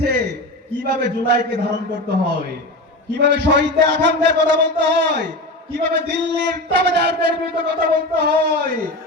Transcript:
কিভাবে জুলাইকে ধারণ করতে হয়, কিভাবে শহীদদের আকাঙ্ক্ষার কথা বলতে হয়, কিভাবে দিল্লির তাবেদারদের বিরুদ্ধে কথা বলতে হয়।